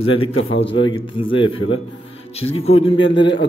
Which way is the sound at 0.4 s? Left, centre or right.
Left.